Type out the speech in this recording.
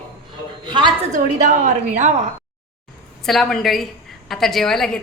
हाच जोडीदार मिळावा. चला मंडळी, आता जेवायला घेत.